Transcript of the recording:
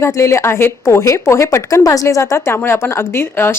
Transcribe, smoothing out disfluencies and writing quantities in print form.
घातलेले आहेत पोहे. पोहे पटकन भाजले जातात, त्यामुळे आपण अगदी